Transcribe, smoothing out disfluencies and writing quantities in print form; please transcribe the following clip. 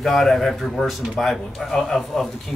God I've ever worse in the Bible, of the King.